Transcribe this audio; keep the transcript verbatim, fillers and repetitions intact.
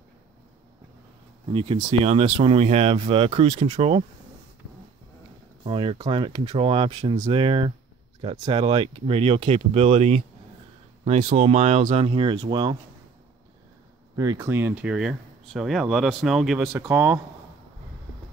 And you can see on this one we have uh, cruise control. All your climate control options there. It's got satellite radio capability. Nice little miles on here as well. Very clean interior. So yeah, let us know, give us a call.